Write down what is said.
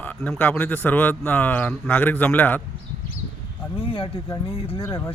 नेमकं आपण इथे सर्व नागरिक जमले आहात. आम्ही या ठिकाणी इथले रहिवासी.